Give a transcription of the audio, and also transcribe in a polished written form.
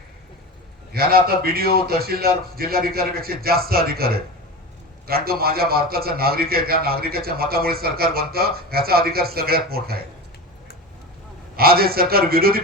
यांना आता बीडीओ, तहसीलदार, जिल्हाधिकाऱ्यापेक्षा जास्त अधिकार आहे, कारण तो माझ्या भारताचा नागरिक आहे. त्या नागरिकाच्या मतामुळे सरकार बनतं, ह्याचा अधिकार सगळ्यात मोठा आहे. आज हे सरकार विरोधी.